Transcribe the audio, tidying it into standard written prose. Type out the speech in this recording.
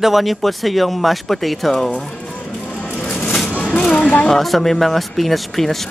The one you put sa yung mashed potato. Ngayon, dahil So may mga spinach, spinach.